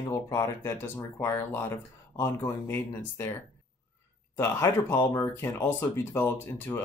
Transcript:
Product that doesn't require a lot of ongoing maintenance there. The hydropolymer can also be developed into